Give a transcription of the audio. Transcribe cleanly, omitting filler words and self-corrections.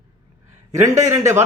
இரண்டே இரண்டு.